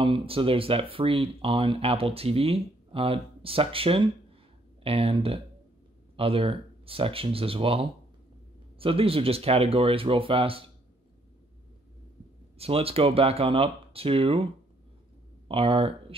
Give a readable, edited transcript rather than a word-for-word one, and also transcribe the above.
So there's that free on Apple TV section and other sections as well. So these are just categories real fast. So let's go back on up to our